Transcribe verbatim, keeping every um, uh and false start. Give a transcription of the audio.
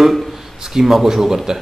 Schema को show करता है।